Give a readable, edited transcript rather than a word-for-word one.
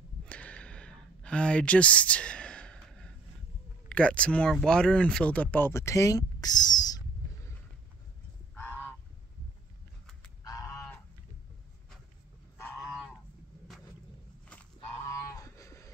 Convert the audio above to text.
I just got some more water and filled up all the tanks.